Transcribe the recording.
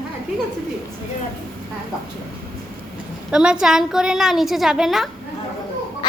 হ্যাঁ, ঠিক আছে, ঠিক আছে। হ্যাঁ, বাচ্চা। তোমরা চান করে না নিচে যাবে না?